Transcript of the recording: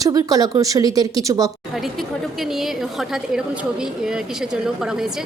ছবির কলাকুশলীদের কিছু ঋত্বিক ঘটককে নিয়ে হঠাৎ এরকম ছবি কিসের জন্য করা হয়েছে?